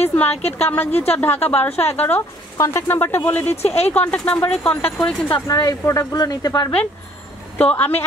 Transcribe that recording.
Market, Kamrangirchar, Dhaka 1211। Contact নাম্বারটা বলে দিচ্ছি, এই কন্ট্যাক্ট নাম্বারে কন্ট্যাক্ট করে কিন্তু আপনারা এই প্রোডাক্টগুলো নিতে পারবেন। তো আমি